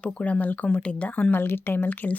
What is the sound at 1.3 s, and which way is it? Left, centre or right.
Speech, left.